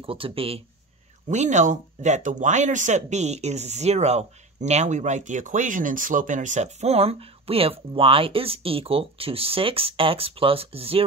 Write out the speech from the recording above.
Equal to b. We know that the y-intercept b is 0. Now we write the equation in slope-intercept form. We have y is equal to 6x plus 0.